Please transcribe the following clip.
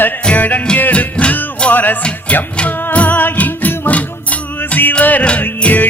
கிழங்கெடுத்து உரசி எம்மா இங்கு மங்கும் பூசி வரும்.